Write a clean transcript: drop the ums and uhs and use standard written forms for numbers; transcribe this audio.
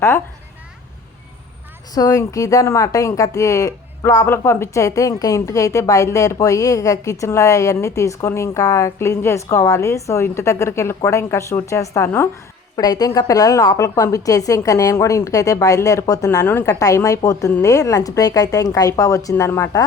So ఇంక ఇదనమాట. ఇంకా లోపలికి పంపించి అయితే ఇంకా ఇంటికి అయితే బయలుదేరిపోయి ఇక కిచెన్లో అవన్నీ తీసుకొని ఇంకా క్లీన్ చేసుకోవాలి. సో ఇంటి దగ్గరికి వెళ్ళి కూడా ఇంకా షూట్ చేస్తాను. ఇప్పుడైతే ఇంకా పిల్లల్ని లోపలికి పంపించేసి ఇంకా నేను కూడా ఇంటికైతే బయలుదేరిపోతున్నాను. ఇంకా టైం అయిపోతుంది, లంచ్ బ్రేక్ అయితే ఇంకా అయిపోవచ్చిందనమాట.